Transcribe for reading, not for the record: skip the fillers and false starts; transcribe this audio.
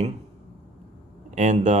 And